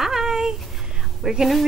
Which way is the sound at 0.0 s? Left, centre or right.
Centre.